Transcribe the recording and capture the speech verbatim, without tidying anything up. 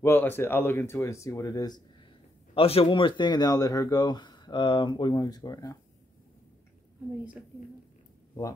Well, I said I'll look into it and see what it is. I'll show one more thing and then I'll let her go. Um, what do you want to go right now? How many stuff do you have? A lot.